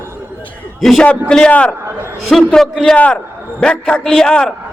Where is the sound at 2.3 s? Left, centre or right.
Centre.